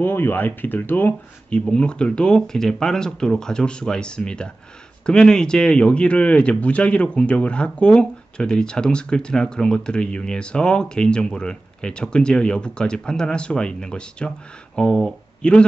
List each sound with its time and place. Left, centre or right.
0.0 s speech: left
1.5 s speech: centre